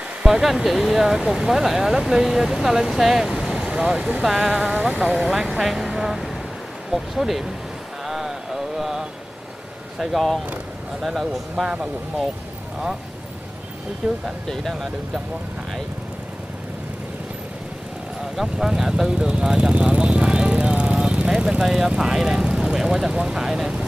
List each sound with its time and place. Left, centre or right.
0.2 s speech: centre
4.2 s speech: centre
8.1 s mantra: centre
9.9 s speech: centre
11.6 s speech: centre
14.0 s speech: centre
18.3 s speech: centre
19.0 s speech: centre
19.7 s vehicle: right
21.3 s speech: centre